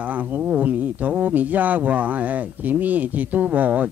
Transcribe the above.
hu mi to mi ya wa ki mi chi tu bo.